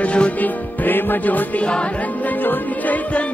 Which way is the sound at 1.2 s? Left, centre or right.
Left.